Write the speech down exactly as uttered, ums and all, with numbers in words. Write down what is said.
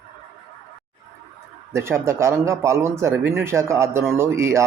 దశాబ్ద కాలంగా పాల్వంచ రెవెన్యూ శాఖ ఆధ్వర్యంలో ఈ.